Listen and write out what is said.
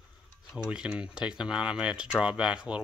So we can take them out. I may have to draw it back a little.